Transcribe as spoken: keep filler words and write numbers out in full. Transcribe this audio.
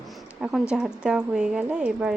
এখন ঝাড় দেওয়া হয়ে গেলে এবার।